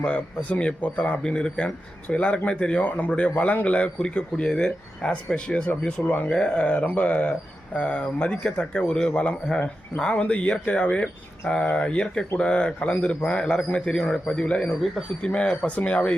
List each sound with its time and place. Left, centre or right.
0.4 s speech: left
1.2 s a man's voice: centre
14.3 s speech: left